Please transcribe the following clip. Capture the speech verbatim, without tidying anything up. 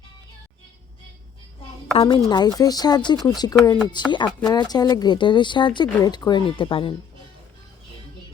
আমি নাইফের সাহায্যে কুচি করে নিচ্ছি, আপনারা চাইলে গ্রেটারের সাহায্যে গ্রেট করে নিতে পারেন।